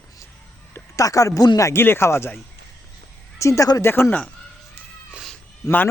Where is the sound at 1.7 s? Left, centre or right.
Left.